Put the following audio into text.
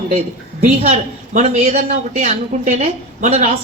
ఉండేది. బీహార్ మనం ఏదన్నా ఒకటి అనుకుంటేనే మన రాష్ట్రం.